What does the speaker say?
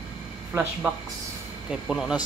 Flashbox kay puno na.